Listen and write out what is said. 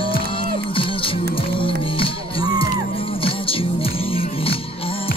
I know that you want me, you know that you need me.